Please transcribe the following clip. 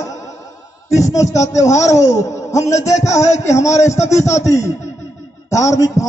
Christmas का त्योहार हो, हमने देखा है कि हमारे सभी साथी धार्मिक।